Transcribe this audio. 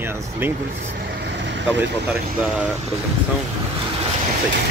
Minhas línguas, talvez voltar a estudar programação, não sei.